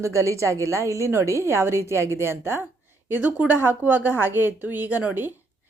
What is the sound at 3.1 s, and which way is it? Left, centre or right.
A woman's voice, right.